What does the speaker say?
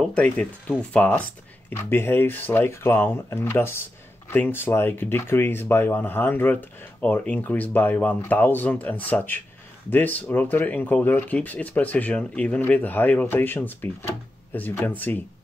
Rotate it too fast, it behaves like clown and does things like decrease by 100 or increase by 1000 and such. This rotary encoder keeps its precision even with high rotation speed, as you can see.